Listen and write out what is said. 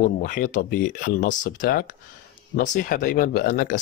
محيطة بالنص بتاعك. نصيحة دايما بأنك.